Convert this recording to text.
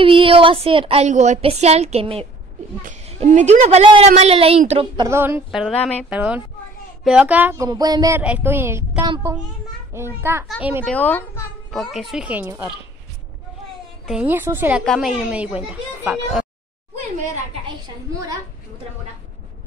Video va a ser algo especial que me metí una palabra mala en la intro, perdón, perdóname, perdón. Pero acá, como pueden ver, estoy en el campo, en KMPO, porque soy genio. Arre. Tenía sucia la cámara y no me di cuenta. Fuck. Pueden ver acá, ella es Mora, otra Mora.